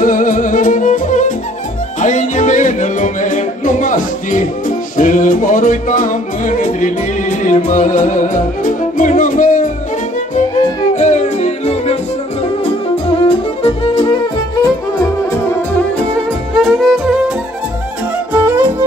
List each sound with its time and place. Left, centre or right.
0.0 s music: left
11.0 s yodeling: left
13.6 s music: left
16.5 s music: centre
18.3 s music: centre